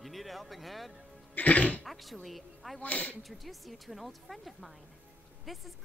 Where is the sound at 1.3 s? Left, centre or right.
Left.